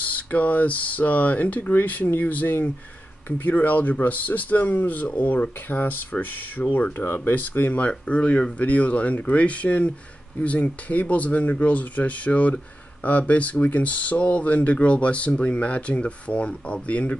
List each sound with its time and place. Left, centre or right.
0.0 s speech: left